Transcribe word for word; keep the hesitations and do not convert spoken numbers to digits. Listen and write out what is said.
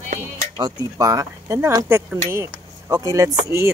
O, diba? Yan lang ang technique. Okay, let's eat.